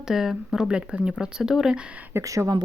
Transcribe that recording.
Роблять певні процедури. Якщо вам